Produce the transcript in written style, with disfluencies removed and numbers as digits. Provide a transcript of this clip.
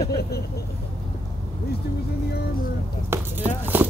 At least it was in the armor. Yeah.